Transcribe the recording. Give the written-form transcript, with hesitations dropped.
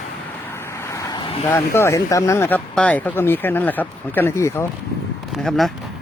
ด่านก็เห็นตามนั้นแหละครับ ป้ายเขาก็มีแค่นั้นแหละครับ ของเจ้าหน้าที่เขา นะครับนะ